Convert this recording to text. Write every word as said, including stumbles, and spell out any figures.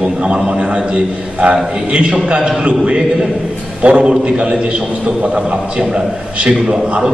এবং আমার মনে হয় যে এইসব কাজগুলো হয়ে গেলে পরবর্তীকালে যে সমস্ত কথা ভাবছি আমরা, সেগুলো আরো।